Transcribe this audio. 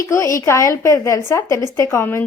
మీకు ఈ కాయల పేరు తెలుసా? తెలిస్తే కామెంట్.